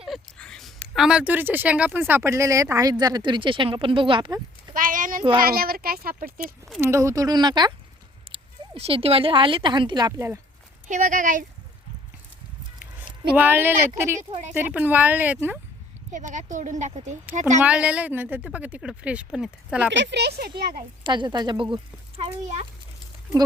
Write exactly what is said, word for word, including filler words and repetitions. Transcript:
आम्हाला तुरीच्या शेंगा पण सापडलेल्या आहेत. आहेत जरा तुरीच्या शेंगा पण बघू आपण. वाव. वाळल्यानंतर आल्यावर काय सापडतील? गहू तोडू नका, शेतीवाले आले तर हाणतील आपल्याला. हे बघा गाईज. वाळलेले आहेत तरी तरी पण वाळले आहेत ना. हे बघा, तोडून दाखवते. ह्या चांगल्या- पण वाळलेले आहेत ना ते. ते बघा, तिकडे फ्रेश पण आहेत. चला आपण इकडे फ्रेश आहेत या गाईज. ताज्या ताज्या बघू. हळू या.